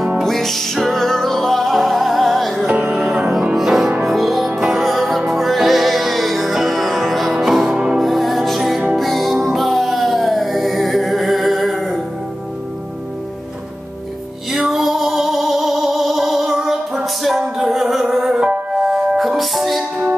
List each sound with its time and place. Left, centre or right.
0.2 s music: centre
2.6 s music: right
3.5 s music: centre
8.0 s music: centre
14.5 s music: centre